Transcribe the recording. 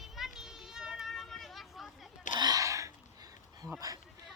หอบ